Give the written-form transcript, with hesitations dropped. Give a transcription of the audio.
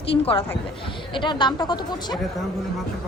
Skin করা থাকবে। এটার দামটা কত পড়ছে? এটার দাম হলো মাত্র।